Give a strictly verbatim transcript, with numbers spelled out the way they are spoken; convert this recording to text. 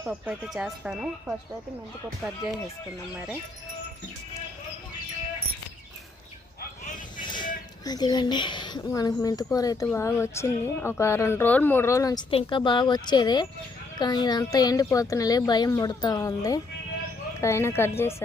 పప్పు అయితే చేస్తాను. ఫస్ట్ అయితే మెంతికూర కట్ చేసేసుకుందాం. మరి అదిగండి, మనకు మెంతికూర అయితే బాగా వచ్చింది. ఒక రెండు రోజులు మూడు రోజులు ఉంచితే ఇంకా బాగా వచ్చేది, కానీ ఇదంతా ఎండిపోతున్నలే భయం పుడుతూ ఉంది. అయినా కట్ చేసా.